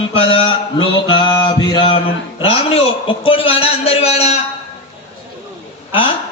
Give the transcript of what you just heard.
పద లోకాభిరామం. రాముని ఒక్కోడి వాడా అందరి వాడా?